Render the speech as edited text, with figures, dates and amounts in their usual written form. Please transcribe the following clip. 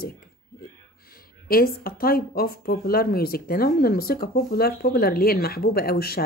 Is a type of popular music، ده نوع من الموسيقى popular، popular اللي هي المحبوبة أو الشعبية.